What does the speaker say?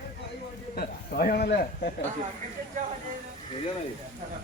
കായാണല്ലേ? ശരിയാണ്.